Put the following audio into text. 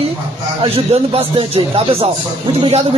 ajudando bastante aí, tá, pessoal? Muito obrigado.